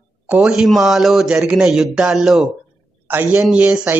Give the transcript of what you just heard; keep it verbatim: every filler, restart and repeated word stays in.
కోహిమాలో జరిగిన యుద్ధాల్లో ఐఎన్ఏ సై.